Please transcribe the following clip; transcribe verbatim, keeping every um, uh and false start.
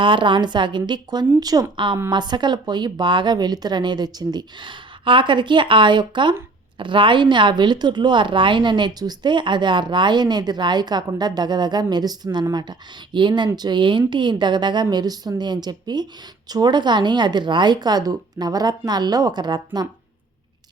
రానసాగింది. కొంచెం ఆ మసకలు పోయి బాగా వెలుతురు అనేది వచ్చింది. ఆఖరికి ఆ యొక్క రాయిని, ఆ వెలుతురులో ఆ రాయిని అనేది చూస్తే అది ఆ రాయి అనేది రాయి కాకుండా దగదగ మెరుస్తుందన్నమాట. ఏందని ఏంటి దగదగ మెరుస్తుంది అని చెప్పి చూడగానే అది రాయి కాదు, నవరత్నాల్లో ఒక రత్నం.